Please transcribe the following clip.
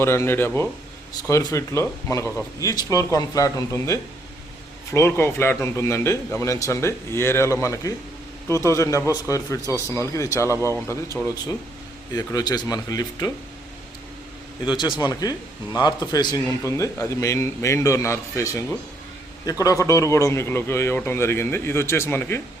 400 above square ఫీట్లో మనకు ఒక each ఫ్లోర్కి వన్ ఫ్లాట్ ఉంటుంది. ఫ్లోర్కి ఒక ఫ్లాట్ ఉంటుందండి. గమనించండి, ఈ ఏరియాలో మనకి 2000 above square feets వస్తున్న వాళ్ళకి ఇది చాలా బాగుంటుంది, చూడవచ్చు. ఇది ఇక్కడ వచ్చేసి మనకి లిఫ్ట్. ఇది వచ్చేసి మనకి నార్త్ ఫేసింగ్ ఉంటుంది. అది main door north facing. ఇక్కడ ఒక డోర్ కూడా మీకు ఇవ్వటం జరిగింది. ఇది వచ్చేసి మనకి.